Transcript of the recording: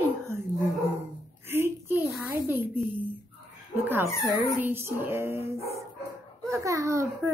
Hi, baby. Say hi, baby. Look how pretty she is. Look at how pretty.